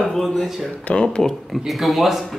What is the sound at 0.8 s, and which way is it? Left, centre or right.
Speech, left.